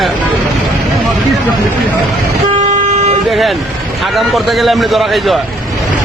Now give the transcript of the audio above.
ওই দেখেন, আগাম করতে গেলে এমনি ধরা খাইতে হয়।